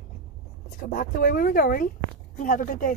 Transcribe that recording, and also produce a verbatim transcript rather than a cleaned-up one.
Let's go back the way we were going and have a good day.